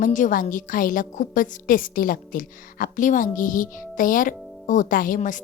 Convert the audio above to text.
म्हणजे वांगी खायला खूपच टेस्टी लागतील. आपली वांगी ही तयार होत आहे मस्त.